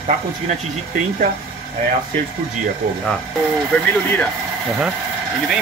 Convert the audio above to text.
Tá conseguindo atingir 30 acertos por dia, Koga. O vermelho lira. Ele vem